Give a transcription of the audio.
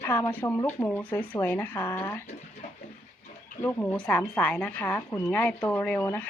พามาชมลูกหมูสวยๆนะคะ ลูกหมูสามสายนะคะ ขุนง่ายโตเร็วนะคะ